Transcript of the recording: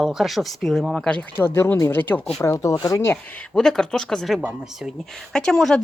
Хорошо вспіли. Мама каже, я хотіла деруни, вже тёрку приготувала. Кажу, ні, буде картошка з грибами сьогодні. Хоча можна.